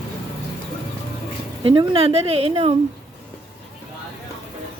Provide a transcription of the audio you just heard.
Inom na, dali, inom.